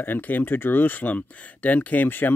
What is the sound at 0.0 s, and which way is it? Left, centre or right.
Speech, left.